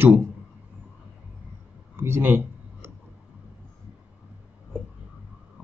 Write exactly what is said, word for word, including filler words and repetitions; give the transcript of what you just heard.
Pergi sini.